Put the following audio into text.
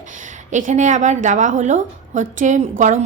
এখানে আবার দেওয়া হলো হচ্ছে গরম।